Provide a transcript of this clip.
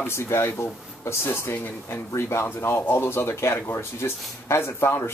Obviously valuable assisting and rebounds and all those other categories. She just hasn't found her.